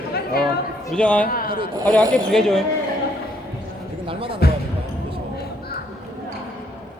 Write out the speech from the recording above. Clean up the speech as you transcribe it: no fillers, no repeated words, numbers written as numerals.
어, 유정아, 하루에 한 게임씩 해줘. 이건 날마다 나와야 된다.